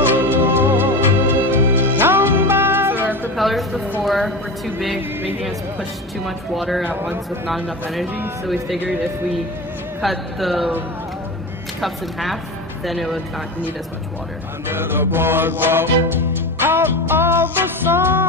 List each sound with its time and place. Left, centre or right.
0.1 s music: right
3.3 s a sound: centre
4.0 s speech: centre
6.9 s speech: right
7.4 s speech: centre
8.7 s speech: right
10.0 s speech: centre
11.8 s speech: centre
14.7 s music: right